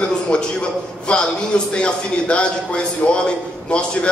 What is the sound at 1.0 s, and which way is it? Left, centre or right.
A man's voice, centre.